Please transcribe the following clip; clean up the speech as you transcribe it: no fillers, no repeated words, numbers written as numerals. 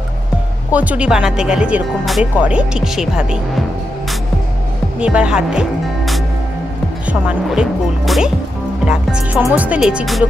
কচুরি বানাতে গেলে যেরকমভাবে করে ঠিক সেভাবেই। এবার হাতে সমান করে গোল করে রাখছি। সমস্ত লেচিগুলো।